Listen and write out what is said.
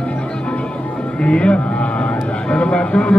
Iya. Terbantu.